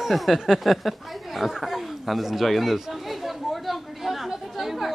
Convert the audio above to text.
Hannah's enjoying this.